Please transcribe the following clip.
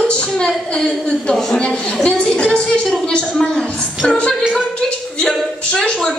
Wróćmy do mnie. Więc interesuję się również malarstwem. Proszę nie kończyć. Wiem, w przyszłym